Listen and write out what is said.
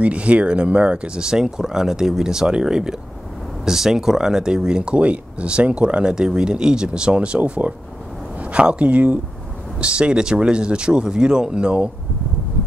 Read here in America is the same Quran that they read in Saudi Arabia. It's the same Quran that they read in Kuwait. It's the same Quran that they read in Egypt, and so on and so forth. How can you say that your religion is the truth if you don't know